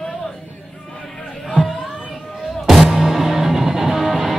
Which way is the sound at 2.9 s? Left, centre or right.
Centre.